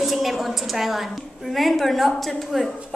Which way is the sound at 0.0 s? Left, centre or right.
Centre.